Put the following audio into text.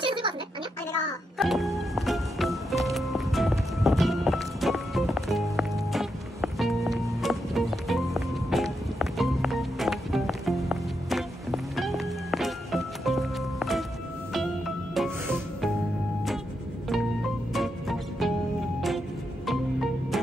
것 같은데? 아니야? 아니 내가.